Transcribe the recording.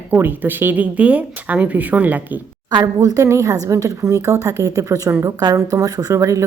করি। তো সেই দিক দিয়ে আমি ভীষণ লাকি। আর বলতে নেই, হাজব্যান্ডের ভূমিকাও থাকে এতে প্রচণ্ড, কারণ তোমার শ্বশুরবাড়ির লোক।